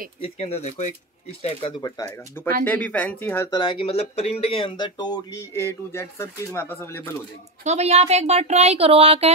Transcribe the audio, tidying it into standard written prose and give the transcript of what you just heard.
इसके अंदर देखो एक इस टाइप का दुपट्टा आएगा। दुपट्टे भी फैंसी हर तरह की, मतलब प्रिंट के अंदर totally A to Z सब चीज हमारे पास अवेलेबल हो जाएगी। तो भैया आप एक बार ट्राई करो आके।